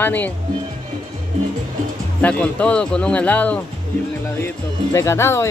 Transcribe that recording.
Está con todo, con un helado. Y un heladito. De ganado.